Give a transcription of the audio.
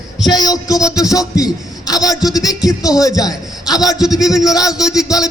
সেই ঐক্যবদ্ধ শক্তি আবার যদি বিক্ষিপ্ত হয়ে যায়, আবার যদি বিভিন্ন রাজনৈতিক দলে।